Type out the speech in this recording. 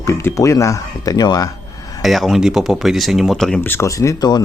50 po yun ha. Kita nyo ha. Kaya kung hindi po pwede sa inyo motor yung viscosity nito,